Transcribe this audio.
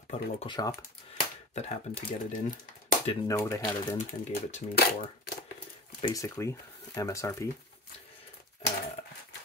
But a local shop that happened to get it in, didn't know they had it in, and gave it to me for basically MSRP.